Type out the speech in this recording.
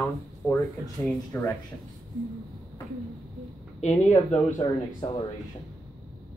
Or it could change direction. Any of those are an acceleration.